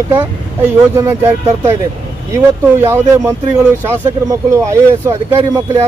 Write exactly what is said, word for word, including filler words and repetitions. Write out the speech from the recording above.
ಈ ಯೋಜನೆ ಜಾರಿ ತರ್ತಾ ಇದೆ. ಇವತ್ತು ಯಾವುದೇ ಮಂತ್ರಿಗಳು, ಶಾಸಕರ ಮಕ್ಕಳು, I A S ಅಧಿಕಾರಿ ಮಕ್ಕಳು ಯಾರು.